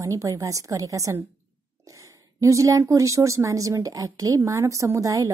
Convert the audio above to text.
भनी परिभाषित गरेका छन्। न्यूजील्याण्डको रिसोर्स म्यानेजमेन्ट एक्टले मानव समुदाय।